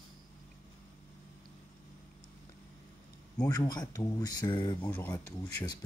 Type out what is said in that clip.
Bonjour à tous, j'espère.